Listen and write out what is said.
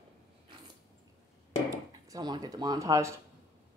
Because I want to get demonetized.